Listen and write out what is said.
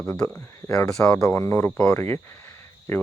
2100 ರೂಪಾಯಿವರೆಗೆ.